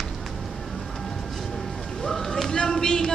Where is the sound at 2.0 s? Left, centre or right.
Centre.